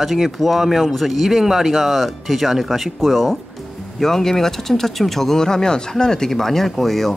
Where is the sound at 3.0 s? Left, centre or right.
Centre.